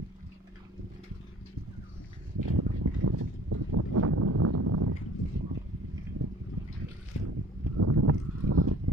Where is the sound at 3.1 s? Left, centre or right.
Right.